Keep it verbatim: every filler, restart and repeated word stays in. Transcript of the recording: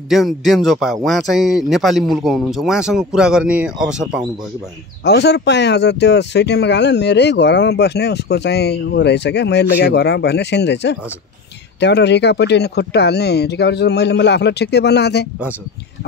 Dane डेन्जोपा उहाँ चाहिँ नेपाली मूलको हुनुहुन्छ, उहाँसँग कुरा गर्ने अवसर पाउनुभयो कि भएन? अवसर पाएँ हजुर। त्यो स्विटीमा गएर मेरै घरमा बस्ने उसको चाहिँ ऊ रहेछ क्या, मैले लगाएको घरमा बस्ने सिन रहेछ। हजुर। त्यहाँबाट रिकापट्टि अनि खुट्टा हाल्ने, रिकापट्टि मैले मैले आफूलाई ठिकै बनाएको थिएँ। हजुर।